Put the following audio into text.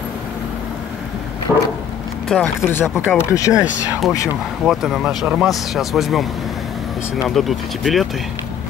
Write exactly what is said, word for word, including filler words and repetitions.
Так, друзья, пока выключаюсь. В общем, вот она, наш Армаз. Сейчас возьмем, если нам дадут эти билеты.